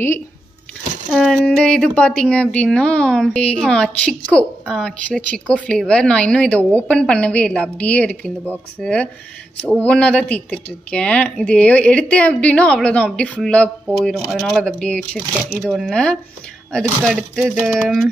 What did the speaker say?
And இது பார்த்தீங்க அப்படின்னா சிக்கோ, ஆக்சுவலாக சிக்கோ ஃப்ளேவர். நான் இன்னும் இதை ஓப்பன் பண்ணவே இல்லை, அப்படியே இருக்குது இந்த பாக்ஸு. ஸோ ஒவ்வொன்றா தான் தீர்த்துட்ருக்கேன். இது எடுத்தேன் அப்படின்னா அவ்வளோதான், அப்படியே ஃபுல்லாக போயிடும். அதனால் அதை அப்படியே வச்சுருக்கேன். இது ஒன்று. அதுக்கு அடுத்தது.